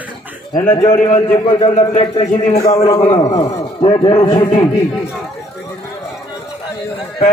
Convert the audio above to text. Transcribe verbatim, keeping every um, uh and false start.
हिन जोड़ी में जेको चवंदा ट्रैक्टर सीधी मुक़ाबलो कंदो, ट्रैक्टर सीधी।